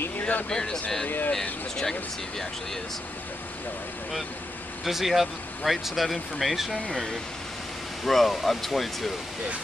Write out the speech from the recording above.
He had a beer in his hand and was checking to see if he actually is. But does he have right to that information, or? Bro, I'm 22.